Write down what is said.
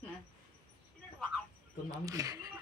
না। তোর নাম কি?